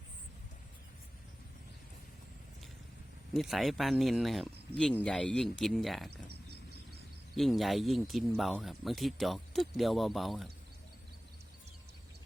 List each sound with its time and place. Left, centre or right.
3.3 s speech: centre
6.1 s a sound: right
7.3 s speech: centre